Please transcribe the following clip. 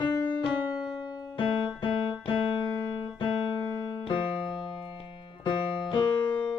(no speech)